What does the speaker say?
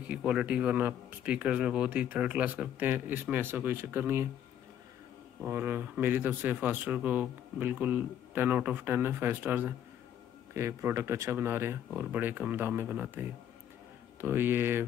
की क्वालिटी, वरना स्पीकर्स में बहुत ही थर्ड क्लास करते हैं, इसमें ऐसा कोई चक्कर नहीं है। और मेरी तरफ से फास्टर को बिल्कुल 10 आउट ऑफ 10 है, 5 स्टार्स हैं कि प्रोडक्ट अच्छा बना रहे हैं और बड़े कम दाम में बनाते हैं। तो ये।